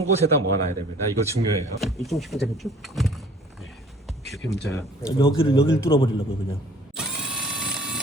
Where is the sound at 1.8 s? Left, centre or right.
Centre.